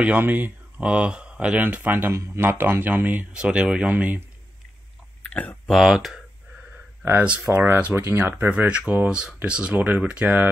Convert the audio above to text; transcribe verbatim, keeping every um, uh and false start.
Yummy. Uh, I didn't find them not unyummy, so they were yummy. But as far as working out beverage goes, this is loaded with gas.